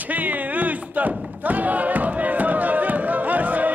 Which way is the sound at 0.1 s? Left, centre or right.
Right.